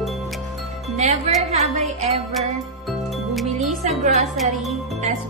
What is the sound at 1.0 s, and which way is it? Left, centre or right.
Speech, right.